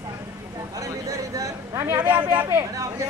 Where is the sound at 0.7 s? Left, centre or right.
Right.